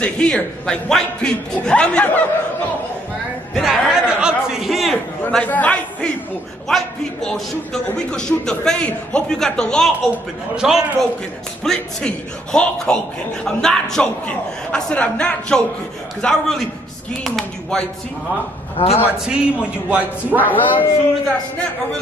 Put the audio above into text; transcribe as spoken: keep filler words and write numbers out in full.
To here, like white people. I mean, then I have it up to here, like white people. White people shoot the, we could shoot the fade. Hope you got the law open, jaw broken, split T, Hulk Hogan. I'm not joking. I said I'm not joking, because I really scheme on you, white T. Uh-huh. Get my team on you, white T. Right. As soon as I snap, I really.